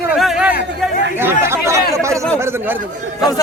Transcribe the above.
বাইরে যান, বাইরে যান, বাইরে যান।